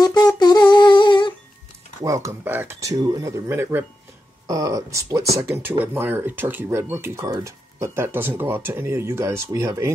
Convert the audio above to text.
Welcome back to another Minute Rip. Split second to admire a Turkey Red rookie card, but that doesn't go out to any of you guys. We have